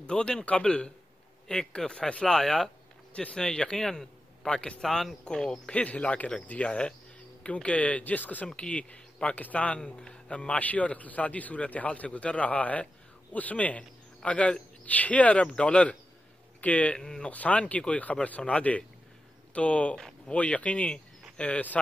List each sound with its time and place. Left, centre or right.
0.0 s a man's voice: centre
2.3 s speech: centre
3.1 s a man's voice: left
4.6 s speech: left
4.8 s speech: centre
5.7 s speech: left
17.0 s speech: centre
17.3 s speech: left